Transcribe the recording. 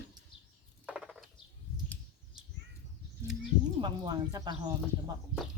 บางม่วงซะปลาหอมจะบอก